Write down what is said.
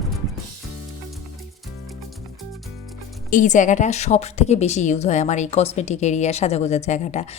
এই জায়গাটা সব থেকে বেশি ইউজ হয় আমার, এই কসমেটিক এরিয়া, সাজাগোজার জায়গাটা।